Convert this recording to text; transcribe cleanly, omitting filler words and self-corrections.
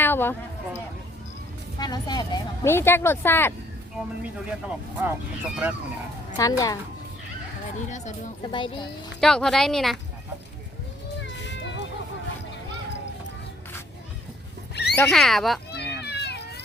าวบ่ ถ้าเราแซ่บได้ มีจักรสชาติ โอ้ มันมีทุเรียนกับบักพร้าว ช็อกโกแลตเนี่ย สามอย่าง สบายดีเด้อสะดวก สบายดี จอกเท่าใดนี่นะ จอก 5 บ่? แม่น.